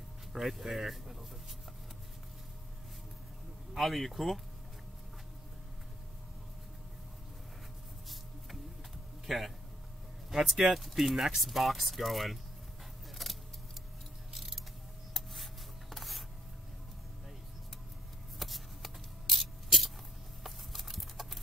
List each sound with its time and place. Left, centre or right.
0.3 s speech: centre
3.7 s speech: centre
9.2 s speech: centre
13.2 s vehicle: centre
14.3 s mechanisms: centre
15.9 s a sound: centre
18.4 s a sound: centre
20.4 s clip-clop: centre